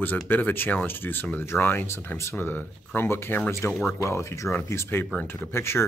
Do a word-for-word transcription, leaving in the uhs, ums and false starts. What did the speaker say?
Was a bit of a challenge to do some of the drawing. Sometimes some of the Chromebook cameras don't work well if you drew on a piece of paper and took a picture.